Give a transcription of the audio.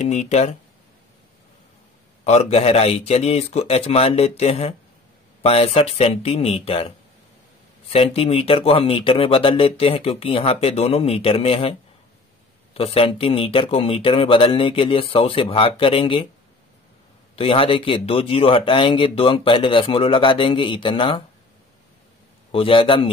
Metre और गहराई, चलिए इसको h मान लेते हैं, 65 सेंटीमीटर। सेंटीमीटर को हम मीटर में बदल लेते हैं क्योंकि यहाँ पे दोनों मीटर में हैं, तो सेंटीमीटर को मीटर में बदलने के लिए 100 से भाग करेंगे। तो यहाँ देखिए 2 जीरो हटाएंगे, 2 अंक पहले दशमलव लगा देंगे, इतना हो जाएगा।